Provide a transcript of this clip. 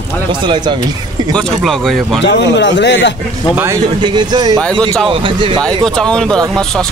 कस्तो लाग्यो चाउमिन? कसको ब्लग हो यो? चाउमिन ब्लग ले। भाइको ठिकै छ। भाइको चाउमिन ब्लगमा।